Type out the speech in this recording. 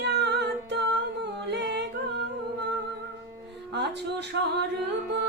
আত্মমূলে গো মা, আছো সর্ব।